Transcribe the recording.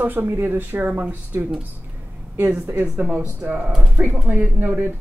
Social media to share among students is the most frequently noted.